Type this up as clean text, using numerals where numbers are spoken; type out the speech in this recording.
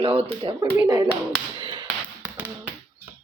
होतो, त्यामुळे मी नाही लावत.